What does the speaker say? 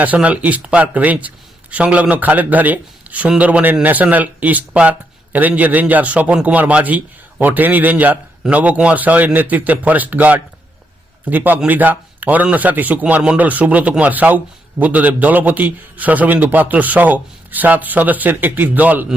National east park range সংলগ্ন খালের ধারে সুন্দরবনের national east park রেঞ্জের রেঞ্জার স্বপন কুমার মাঝি ও ট্রেনি রেঞ্জার নবকুমার সাউয়ের নেতৃত্বে ফরেস্ট গার্ড দীপক মৃধা, অরণ্য সাথী সুকুমার মণ্ডল, সুব্রত কুমার সাউ, বুদ্ধদেব দলপতি, শশবিন্দু পাত্র সহ 7 সদস্যের একটি দল।